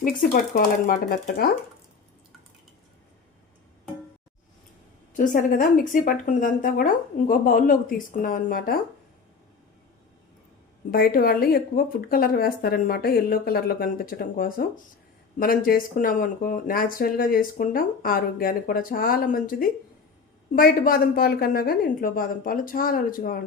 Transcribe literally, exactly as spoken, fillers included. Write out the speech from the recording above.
Mixie పట్టుకోవాలన్నమాట మెత్తగా. చూసారు కదా, మిక్సీ పట్టుకున్నదంతా కూడా ఇంకో బౌల్లోకి తీసుకున్నాం అనమాట. బయట వాళ్ళు ఎక్కువ ఫుడ్ కలర్ వేస్తారనమాట, ఎల్లో కలర్లో కనిపించడం కోసం. మనం చేసుకున్నాం అనుకో, న్యాచురల్గా చేసుకుంటాం, ఆరోగ్యానికి కూడా చాలా మంచిది. బయట బాదం పాలు కన్నా కానీ ఇంట్లో బాదం పాలు చాలా రుచిగా ఉంటాయి.